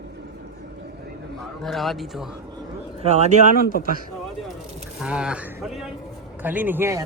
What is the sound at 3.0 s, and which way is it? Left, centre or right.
Speech, right.